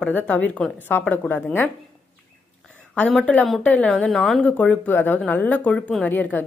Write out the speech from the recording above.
தவிர்க்கணும், சாப்பிடக்கூடாதுங்க. அது மட்டும் இல்லை, முட்டையில் வந்து 4 கொழுப்பு, அதாவது நல்ல கொழுப்பு நிறைய இருக்குது.